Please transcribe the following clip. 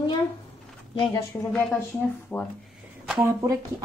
Gente, acho que eu joguei a caixinha fora. Tava por aqui.